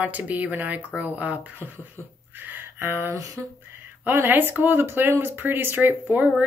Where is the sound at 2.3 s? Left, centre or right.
Right.